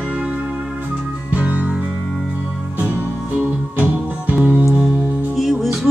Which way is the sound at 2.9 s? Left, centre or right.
Right.